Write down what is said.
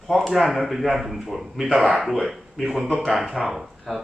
เพราะย่านนั้นเป็นย่านชุมชน มีตลาดด้วย มีคนต้องการเช่า ครับ